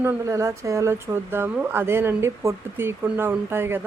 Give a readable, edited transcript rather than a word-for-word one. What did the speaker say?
ఉండలు ఎలా చేయాలో చూద్దాము. అదేనండి, పొట్టు తీయకుండా ఉంటాయి కదా.